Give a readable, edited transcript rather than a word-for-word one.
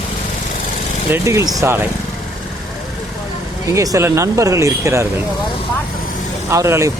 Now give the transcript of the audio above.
Red hills சாலை. இங்கே சில நண்பர்கள் இருக்கிறார்கள். அவர்களை.